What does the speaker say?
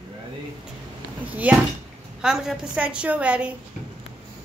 Ready? Yeah, 100% sure ready.